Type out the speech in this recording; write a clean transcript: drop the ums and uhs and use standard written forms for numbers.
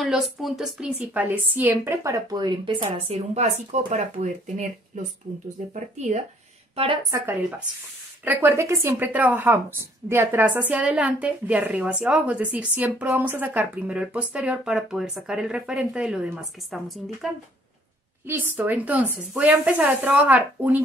Los puntos principales siempre para poder empezar a hacer un básico, para poder tener los puntos de partida para sacar el básico. Recuerde que siempre trabajamos de atrás hacia adelante, de arriba hacia abajo, es decir, siempre vamos a sacar primero el posterior para poder sacar el referente de lo demás que estamos indicando. Listo, entonces voy a empezar a trabajar.